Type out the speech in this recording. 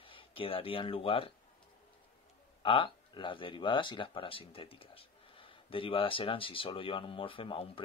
que darían lugar a las derivadas y las parasintéticas. Derivadas serán si solo llevan un morfema, un